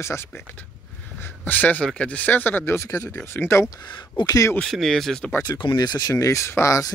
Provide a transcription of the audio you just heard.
Esse aspecto. A César o que é de César, a Deus o que é de Deus. Então, o que os chineses do Partido Comunista Chinês fazem?